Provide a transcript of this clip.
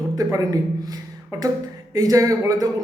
ধরতে পারেনি। অর্থাৎ এই জায়গায় বলে।